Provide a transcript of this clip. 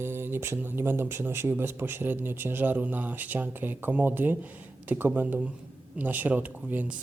Nie będą przenosiły bezpośrednio ciężaru na ściankę komody, tylko będą na środku, więc.